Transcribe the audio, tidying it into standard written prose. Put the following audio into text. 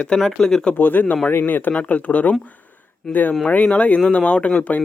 எத்தனை நாட்களுக்கு இருக்க போகுது இந்த மழை, இன்னும் எத்தனை நாட்கள் தொடரும், இந்த மழையினால் எந்தெந்த மாவட்டங்கள் பயன்?